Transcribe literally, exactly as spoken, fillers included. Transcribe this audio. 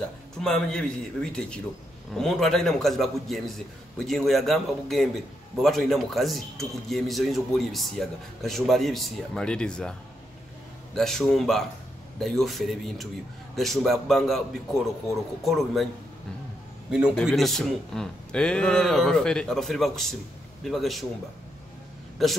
Tumanyi ebiyita ekiro. Omuntu atalina mukazi bakujja emize. Bugingo yagamba Bugembe, bw'oba tolina mukazi tukujja emize, oyinza okuba oli ebisiyaga. Gashumba ali ebisiyaga. Maliriza. Gashumba ddayo ofere ebintu byo. Gashumba yakubanga bikolokoloko kolo bimanyi bino nkubidde essimu. Eh, abafere. Abafere bakusimu biba Gashumba.